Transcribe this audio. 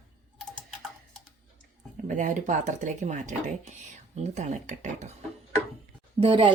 അപ്പം ഞാനൊരു പാത്രത്തിലേക്ക് മാറ്റട്ടെ, ഒന്ന് തണുക്കട്ടെ കേട്ടോ. ഇതൊരു.